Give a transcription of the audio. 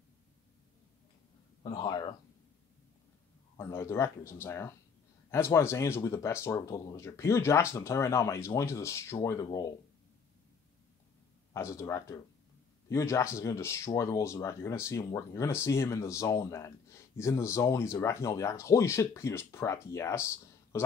And hire another director, you see what I'm saying? That's why Zane's will be the best story for Total Adventure. Peter Jackson, I'm telling you right now, man, he's going to destroy the role as a director. Peter Jackson's going to destroy the role as a director. You're going to see him working. You're going to see him in the zone, man. He's in the zone. He's directing all the actors. Holy shit, Peter's prepped, yes. Because